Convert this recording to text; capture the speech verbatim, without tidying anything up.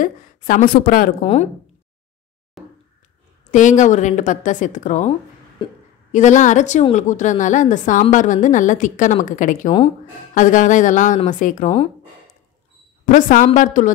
செம சூப்பராக இருக்கும். தேங்காய் ஒரு ரெண்டு பத்தை சேர்த்துக்கிறோம். இதெல்லாம் அரைச்சி உங்களுக்கு ஊற்றுறதுனால அந்த சாம்பார் வந்து நல்லா திக்காக நமக்கு கிடைக்கும். அதுக்காக தான் இதெல்லாம் நம்ம சேர்க்குறோம். அப்புறம் சாம்பார் தூள்.